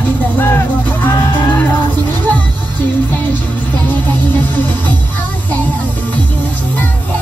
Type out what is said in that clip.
だろう。君は救世主、世界の全てを背負う勇者なんて。